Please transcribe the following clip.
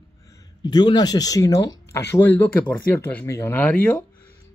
De un asesino a sueldo, que por cierto es millonario.